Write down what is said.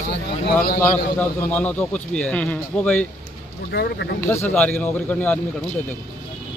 जुर्माना जो कुछ भी है वो भाई 10,000 की नौकरी करनी आदमी करूँ दे देखो।